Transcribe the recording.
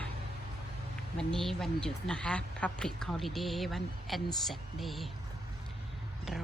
วันนี้วันหยุดนะคะ Public Holiday วัน Anzac Day เรา